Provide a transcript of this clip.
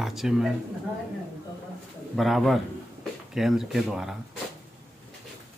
रांची में बराबर केंद्र के द्वारा।